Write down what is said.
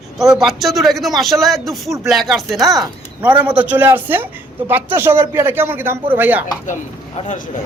তবে বাচ্চা দুটো কিন্তু মাশাআল্লাহ একদম ফুল ব্ল্যাক আসছে না, নরের মতো চলে আসছে। তো বাচ্চা সহকারে পেয়ারটা কেমন কি দাম পড়বে ভাইয়া? একদম 1800 টাকা।